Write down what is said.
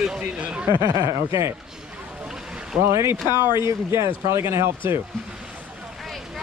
1,500. Okay. Well, any power you can get is probably going to help too.